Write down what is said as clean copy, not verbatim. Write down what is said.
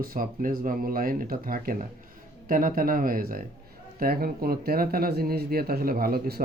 Softness বা মোলায়েম এটা থাকে না, তেনা তেনা হয়ে যায়। তা এখন কোনো তেনা তেনা জিনিস দিয়ে তো আসলে ভালো কিছু।